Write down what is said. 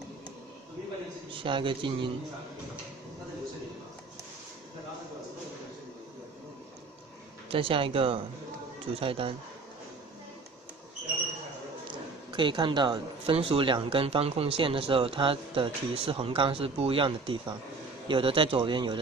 下一个静音，再下一个主菜单，可以看到分属两根方控线的时候，它的提示横杠是不一样的地方，有的在左边，有的。